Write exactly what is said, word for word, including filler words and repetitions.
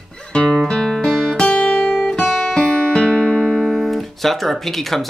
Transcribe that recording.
So after our pinky comes